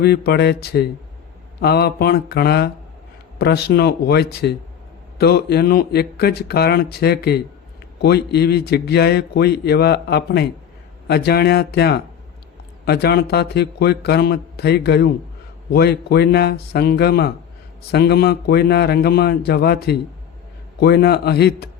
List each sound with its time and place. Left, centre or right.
0.0 s a man's voice: left